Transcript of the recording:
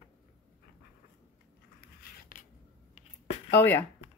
Oh yeah.